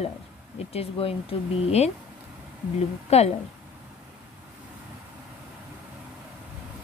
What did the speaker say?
It is going to be in blue color.